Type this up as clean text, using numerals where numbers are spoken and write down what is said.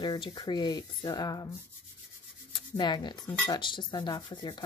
To create magnets and such to send off with your